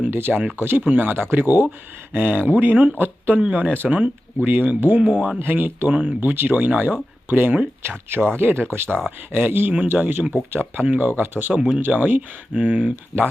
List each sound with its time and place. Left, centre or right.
0.1 s speech: right